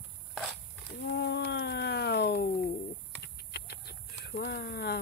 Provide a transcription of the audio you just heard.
Wow. Wow.